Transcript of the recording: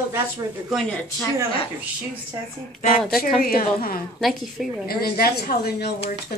That's where they're going to attack that. I like your shoes, Tessie. Oh, they're comfortable. Huh? Nike Free Run. And then that's how they know where it's going.